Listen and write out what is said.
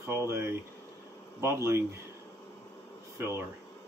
Called a bubbling filler.